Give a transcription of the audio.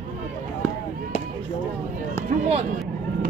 2-1.